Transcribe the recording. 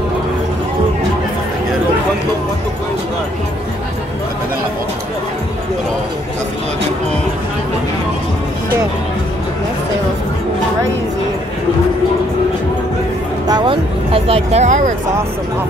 Si usted quiere. ¿Cuánto puede durar? Depende de la foto. Pero casi todo el tiempo. Yeah, this table's crazy. That one has like their artwork's awesome.